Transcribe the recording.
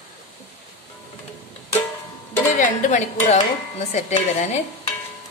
ഇതിന് 2 മണിക്കൂറാവും ഒന്ന് സെറ്റായി വരാൻ.